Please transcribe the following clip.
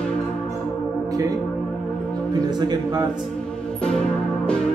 Okay, phinde second part.